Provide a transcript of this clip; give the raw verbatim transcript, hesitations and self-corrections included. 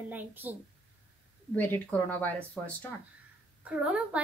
nineteen. Where did coronavirus first start? Coronavirus.